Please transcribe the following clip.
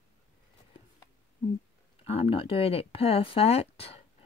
I'm not doing it perfect.